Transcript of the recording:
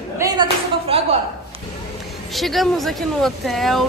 Vem, Nath Fro agora. Chegamos aqui no hotel.